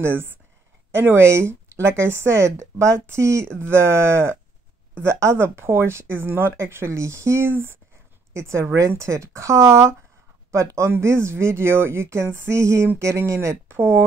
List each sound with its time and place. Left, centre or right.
0.0 s speech: right